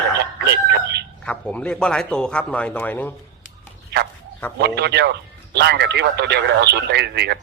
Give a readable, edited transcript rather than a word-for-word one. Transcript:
ครับเลขครับ ครับผมเลขบ่หลายตัวครับหน่อยหน่อยนึง ครับ ครับผม บนตัวเดียวล่างก็ถือว่าตัวเดียวก็ได้เอาศูนย์ไปสิครับ